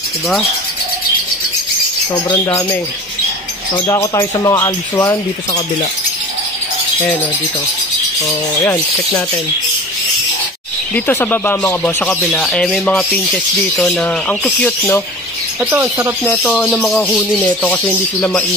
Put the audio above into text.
Diba? Sobrang dami. So, dako tayo sa mga Alps 1 dito sa kabila. Ayan o, dito. So, ayan, check natin. Dito sa baba mga boss, sa kabila, eh, may mga pinches dito na ang cute, no? Ito, ang sarap nito ng mga huni nito kasi hindi sila